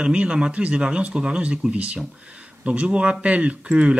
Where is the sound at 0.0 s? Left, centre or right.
Centre.